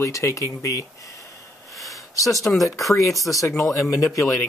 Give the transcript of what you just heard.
Taking the system that creates the signal and manipulating.